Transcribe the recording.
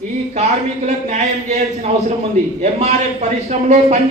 ఈ కార్మికులకు న్యాయం చేయాల్సిన అవసరం ఉంది. ఎంఆర్ఎఫ్ పరిశ్రమలో.